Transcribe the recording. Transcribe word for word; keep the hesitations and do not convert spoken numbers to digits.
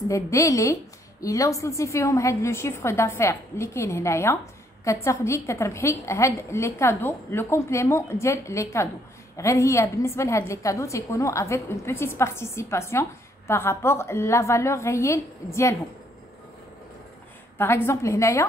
Des délais الا وصلتي فيهم هاد le chiffre d'affaires اللي كاين هنايا، كتاخدي كتربحي هاد les cadeaux، le complément ديال les cadeaux. غير هي بالنسبة لهاد les cadeaux تيكونوا avec une petite participation par rapport la valeur réelle ديالهم. Par exemple هنايا.